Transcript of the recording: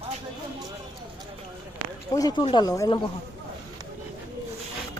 ওই যে টুলটা লো, এনে বহ।